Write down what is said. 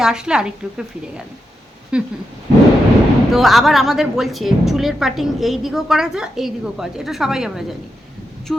আসলে আরেক লুকে ফিরে গেল। তো আবার আমাদের বলছে চুলের পার্টিং এই দিকেও করা যায়, এই দিকেও করা যায়, এটা সবাই আমরা জানি। চুল।